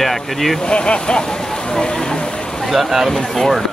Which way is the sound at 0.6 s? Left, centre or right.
Left.